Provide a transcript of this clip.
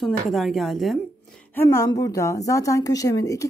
Sonuna kadar geldim. Hemen burada zaten köşemin iki